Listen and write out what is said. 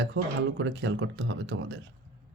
দেখো, ভালো করে খেয়াল করতে হবে তোমাদের।